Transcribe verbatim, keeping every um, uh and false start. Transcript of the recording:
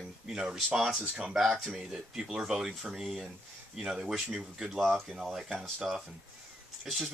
You know, responses come back to me that people are voting for me, and you know, they wish me good luck and all that kind of stuff. And it's just